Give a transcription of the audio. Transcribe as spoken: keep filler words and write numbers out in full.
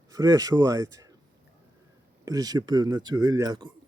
Fresh White. Причепив на цю гіляку.